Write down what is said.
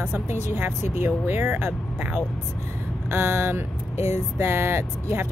Some things you have to be aware about is that you have to